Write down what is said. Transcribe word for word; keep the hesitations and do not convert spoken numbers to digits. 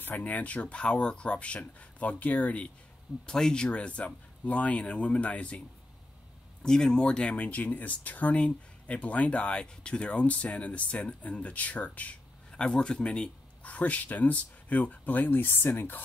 Financial power corruption, vulgarity, plagiarism, lying, and womanizing. Even more damaging is turning a blind eye to their own sin and the sin in the church. I've worked with many Christians who blatantly sin in